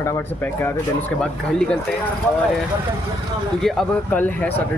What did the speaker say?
फटाफट से पैक कराते हैं, then उसके बाद घर निकलते हैं। और क्योंकि अब कल है सैटरडे।